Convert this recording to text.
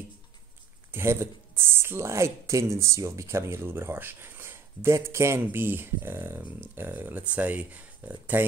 have a slight tendency of becoming a little bit harsh. That can be, let's say, tamed.